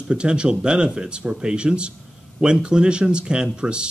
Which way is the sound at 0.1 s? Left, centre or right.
Centre.